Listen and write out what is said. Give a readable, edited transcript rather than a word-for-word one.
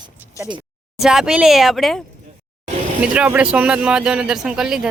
ચા પી લઈએ આપણે. મિત્રો, આપણે સોમનાથ મહાદેવના દર્શન કરી લીધા.